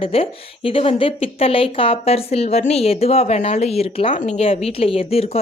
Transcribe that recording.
இது வந்து பித்தளை, காப்பர், சில்வர்னு எதுவாக வேணாலும் இருக்கலாம். நீங்கள் வீட்டில் எது இருக்கோ.